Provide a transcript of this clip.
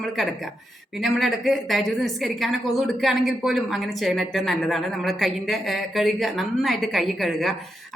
നമ്മൾ കിടക്കുക. പിന്നെ നമ്മളിടയ്ക്ക് തഹജ്ജുദ് നിസ്കരിക്കാനൊക്കെ ഒന്നും എടുക്കുകയാണെങ്കിൽ പോലും അങ്ങനെ ചെയ്യണ ഏറ്റവും നല്ലതാണ്. നമ്മളെ കയ്യിന്റെ കഴുകുക, നന്നായിട്ട് കൈ കഴുകുക.